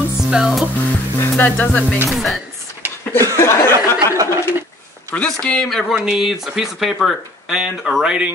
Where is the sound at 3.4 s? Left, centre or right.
Left.